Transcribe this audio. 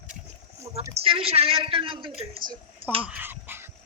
আজকে আমি 8:30টার মধ্যে উঠে গেছি। বাহ।